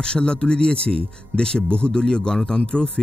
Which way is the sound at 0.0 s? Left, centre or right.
Left.